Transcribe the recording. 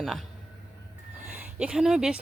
না। এখানেও বেশ।